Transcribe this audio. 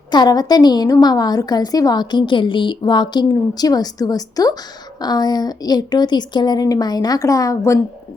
తర్వాత నేను మా వారు కలిసి వాకింగ్కి వెళ్ళి, వాకింగ్ నుంచి వస్తూ వస్తూ ఎటో తీసుకెళ్ళారండి మా ఆయన. అక్కడ.